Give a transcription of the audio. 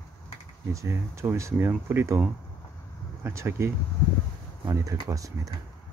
이제 좀 있으면 뿌리도 활착이 많이 될 것 같습니다.